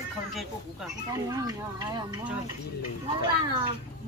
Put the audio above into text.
Không chơi cô cũng cần.